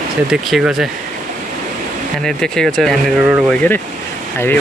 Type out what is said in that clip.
त्यो देखिएको चाहिँ यहाँनिर देखिएको छ, यहाँनिर रोड भयो के अरे हाइवे।